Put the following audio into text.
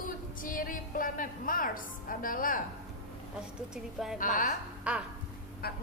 Ciri planet Mars adalah Salah satu ciri planet Mars. A.